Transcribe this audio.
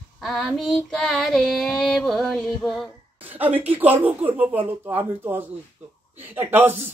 আমি কারে বলিব? আমি কি কর্ম করব বলো তো? আমি তো অসুস্থ, একটা অসুস্থ।